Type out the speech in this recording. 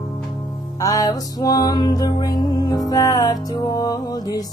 I was wondering if after all these.